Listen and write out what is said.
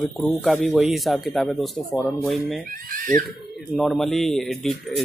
Crew का भी वही हिसाब किताब है दोस्तों। फॉरेन गोइंग में एक नॉर्मली।